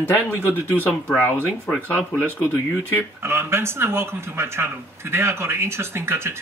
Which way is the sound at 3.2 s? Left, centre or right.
Right.